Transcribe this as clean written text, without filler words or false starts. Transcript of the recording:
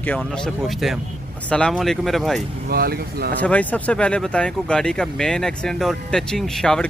के ऑनर से पूछते हैं हम। अस्सलाम वालेकुम मेरे भाई। वालेकुम सलाम। अच्छा भाई, सबसे पहले बताएं को गाड़ी का मेन एक्सीडेंट और टचिंग शावर।